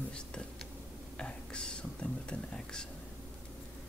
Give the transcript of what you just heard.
Is the X, something with an X in it.